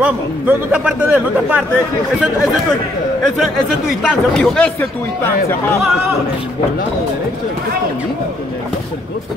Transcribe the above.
Vamos, no, no te apartes de él, no te apartes. Esa es tu distancia, mijo. Esa es tu distancia, vamos. Con el volado derecho, después combina con el uppercut.